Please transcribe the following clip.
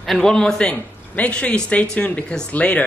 And one more thing, make sure you stay tuned because later